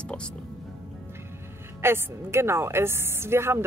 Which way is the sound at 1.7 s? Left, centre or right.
Right.